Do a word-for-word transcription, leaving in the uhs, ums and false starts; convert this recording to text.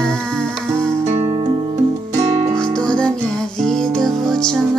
Por toda a minha vida eu vou te amar.